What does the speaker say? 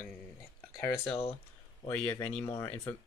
Carousell, or you have any more